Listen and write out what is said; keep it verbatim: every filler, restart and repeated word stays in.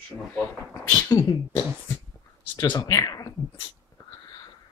Що напад? П'ю. Скресав.